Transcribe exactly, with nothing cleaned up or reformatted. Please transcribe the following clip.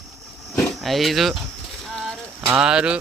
ఐదు, ఆరు.